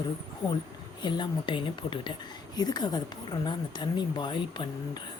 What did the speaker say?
ஒரு ஹோல் எல்லா முட்டையிலையும் போட்டுக்கிட்டேன். எதுக்காக அது போடுறேன்னா, அந்த தண்ணி பாயில் பண்ணுற.